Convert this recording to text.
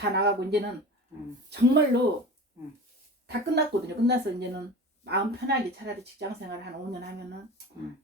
다 나가고 이제는 정말로 다 끝났거든요. 끝나서 이제는 마음 편하게 차라리 직장 생활 한 5년 하면은.